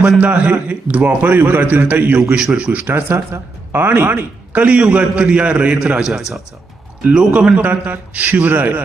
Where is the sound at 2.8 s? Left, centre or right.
Right.